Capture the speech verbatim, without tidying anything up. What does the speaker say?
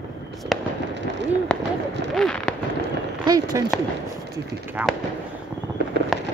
Pay attention, stupid cow.